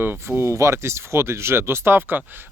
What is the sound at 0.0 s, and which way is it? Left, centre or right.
Speech, right.